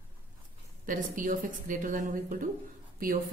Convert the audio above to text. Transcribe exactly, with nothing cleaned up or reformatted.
That is P of x greater than or equal to P of.